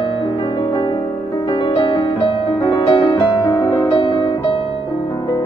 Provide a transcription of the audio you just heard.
(no speech)